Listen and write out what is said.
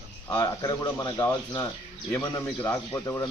అక్కడ కూడా మనకు కావాల్సిన ఏమన్నా మీకు రాకపోతే కూడా.